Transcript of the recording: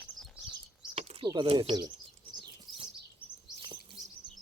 Bu kadar yeterli.